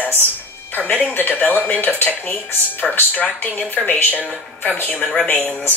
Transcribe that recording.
Permitting the development of techniques for extracting information from human remains.